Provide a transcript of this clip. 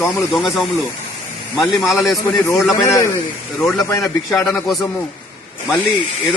స్వాములు, దొంగ స్వాములు మళ్ళీ మాలలు వేసుకుని రోడ్లపైన భిక్షాటన కోసము మళ్ళీ ఏదో.